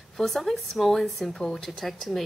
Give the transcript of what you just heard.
For something small and simple to take to